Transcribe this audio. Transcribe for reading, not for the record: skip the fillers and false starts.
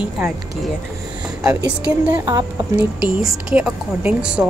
Add की है। अब इसके अंदर आप अपने टेस्ट के अकॉर्डिंग सॉल्ट।